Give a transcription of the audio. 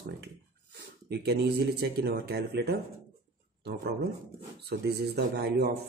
You can easily check in our calculator, no problem. So this is the value of